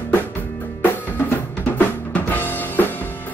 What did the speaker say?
(no speech)